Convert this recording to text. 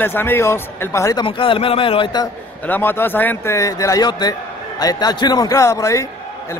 Amigos, el pajarito Moncada del mero mero, ahí está. Le damos a toda esa gente del Ayote. Ahí está el Chino Moncada por ahí. El